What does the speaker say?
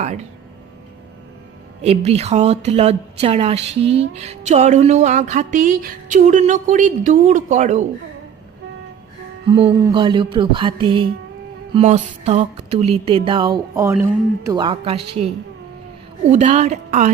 এ বৃহৎ লজ্জা রাশি চরণ আঘাতে চূর্ণ করে দূর করো। মঙ্গল প্রভাতে মস্তক তুলিতে দাও অনন্ত আকাশে উদার।